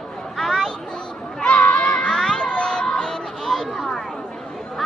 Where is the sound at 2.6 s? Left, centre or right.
Centre.